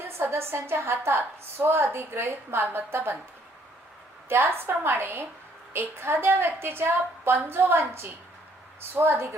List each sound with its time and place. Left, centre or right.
0.0 s a woman's voice: right
4.3 s a woman's voice: right